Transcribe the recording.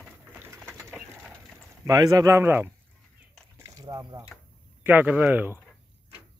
भाई साहब राम राम। राम राम। क्या कर रहे हो?